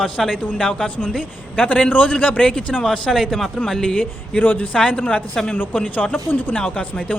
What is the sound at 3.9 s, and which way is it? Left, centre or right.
Speech, left.